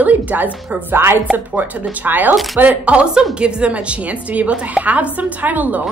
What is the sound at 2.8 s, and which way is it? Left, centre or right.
A woman's voice, right.